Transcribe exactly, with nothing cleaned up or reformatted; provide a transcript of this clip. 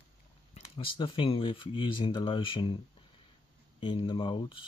That's the thing with using the lotion in the molds.